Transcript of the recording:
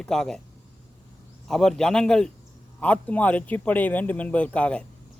அவர் ஜனங்கள் ஆத்மா ரட்சிப்படைய வேண்டும் என்பதற்காக.